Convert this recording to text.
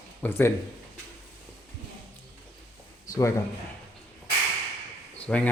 เปอร์เซ็นต์ สวยครับ สวยงาม.